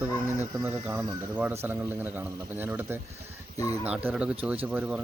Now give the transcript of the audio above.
പൊങ്ങി നിൽക്കുന്നതൊക്കെ കാണുന്നുണ്ട്, ഒരുപാട് സ്ഥലങ്ങളിൽ ഇങ്ങനെ കാണുന്നുണ്ട്. അപ്പോൾ ഞാനിവിടുത്തെ ഈ നാട്ടുകാരോടൊക്കെ ചോദിച്ചപ്പോൾ അവർ പറഞ്ഞു.